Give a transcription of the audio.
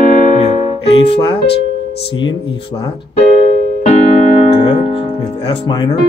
We have A flat, C and E flat. Good. We have F minor.